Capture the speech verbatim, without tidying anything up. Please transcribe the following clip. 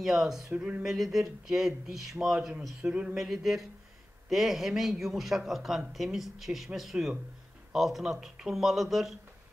Yağı sürülmelidir. C. Diş macunu sürülmelidir. D. Hemen yumuşak akan temiz çeşme suyu altına tutulmalıdır.